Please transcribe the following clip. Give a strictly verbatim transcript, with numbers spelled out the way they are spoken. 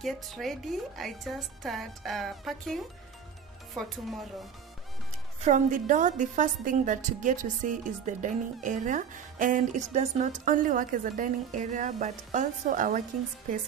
Get ready. I just start uh, packing for tomorrow. From the door, the first thing that you get to see is the dining area, and it does not only work as a dining area but also a working space.